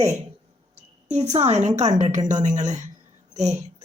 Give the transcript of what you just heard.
ഈ സാധനം കണ്ടിട്ടുണ്ടോ നിങ്ങൾ? ദേ.